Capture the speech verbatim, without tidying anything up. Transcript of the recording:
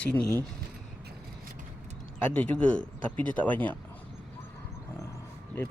Sini ada juga, tapi dia tak banyak. Ha, dia.